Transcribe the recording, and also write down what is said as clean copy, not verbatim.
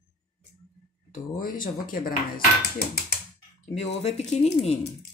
Dois, já vou quebrar mais um aqui, ó. Que meu ovo é pequenininho.